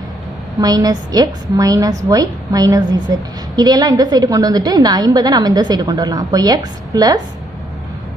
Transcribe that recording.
Minus x minus y minus z. இதையெல்லாம் இந்த side கொண்டு வந்துட்டு இந்த 50 நம்ம இந்த சைடு கொண்டு வரலாம். அப்போ எக்ஸ் ப்ளஸ்